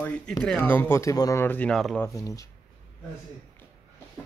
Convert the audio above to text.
I tre Non potevo non ordinarlo la Fenice. Eh sì.